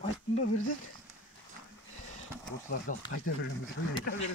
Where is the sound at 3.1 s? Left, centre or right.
Left.